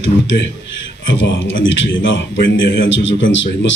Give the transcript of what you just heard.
Tute avang a ni thin a, vawiin hian chu chu kan sawi hmasa.